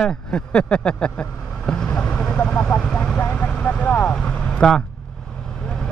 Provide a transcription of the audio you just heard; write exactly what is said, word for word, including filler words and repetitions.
Tá.